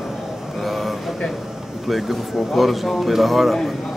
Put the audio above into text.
But we played good for 4 quarters and we played our heart out.